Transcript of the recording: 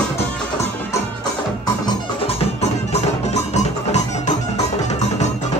(no speech)